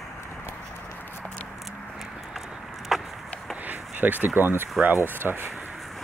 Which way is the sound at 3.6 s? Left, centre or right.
Right.